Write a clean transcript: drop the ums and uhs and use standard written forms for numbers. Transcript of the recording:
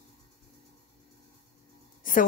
So